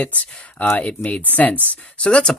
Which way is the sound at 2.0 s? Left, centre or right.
Left.